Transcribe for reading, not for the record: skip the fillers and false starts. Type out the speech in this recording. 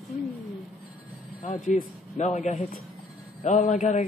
Oh jeez. No, I got hit. Oh my god, I